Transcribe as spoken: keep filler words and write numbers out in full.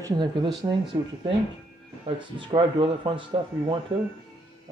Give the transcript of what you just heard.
Thank you for listening. See what you think. Like, subscribe, do all that fun stuff if you want to.